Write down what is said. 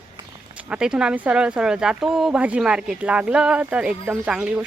आता इथून आम्ही सरळ सरळ जातो. भाजी मार्केट लागलं तर एकदम चांगली गोष्ट.